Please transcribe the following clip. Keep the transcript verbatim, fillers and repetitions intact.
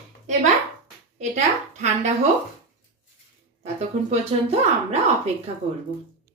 এবার এটা ঠান্ডা হোক, ততক্ষণ পর্যন্ত আমরা অপেক্ষা করব।